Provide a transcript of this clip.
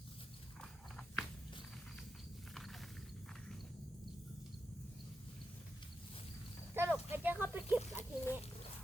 สรุปใครจะเข้าไปเก็บล่ะทีนี้